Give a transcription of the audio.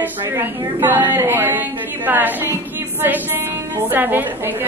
Good, and keep pushing, keep pushing. 6, 7,